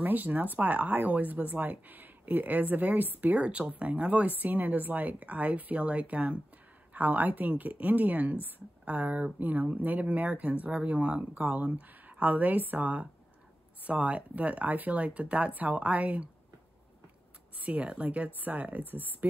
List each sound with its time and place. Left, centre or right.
0.0 s speech: right
3.4 s speech: right
17.6 s speech: right